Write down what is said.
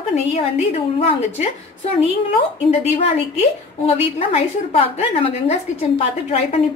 நெய்யை வந்து இது உள்வாங்குச்சு. ஸோ நீங்களும் இந்த தீபாவளிக்கு உங்கள் வீட்டில் மைசூர் பாக்கு நம்ம கங்காஸ் கிச்சன் பார்த்து ட்ரை பண்ணி.